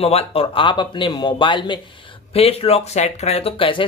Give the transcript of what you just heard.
Mobile और आप अपने मोबाइल में face lock set करना है तो कैसे।